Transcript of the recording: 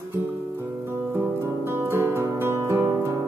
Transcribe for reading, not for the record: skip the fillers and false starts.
(no speech)